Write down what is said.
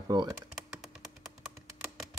Capital.